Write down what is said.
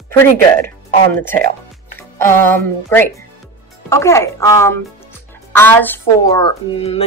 Pretty good on the tail. Great. Okay, as for